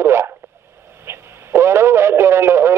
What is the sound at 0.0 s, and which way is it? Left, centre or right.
Radio, right.